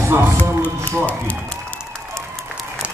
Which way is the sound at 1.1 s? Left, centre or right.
Left.